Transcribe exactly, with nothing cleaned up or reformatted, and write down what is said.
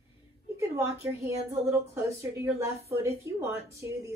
You can walk your hands a little closer to your left foot if you want to. These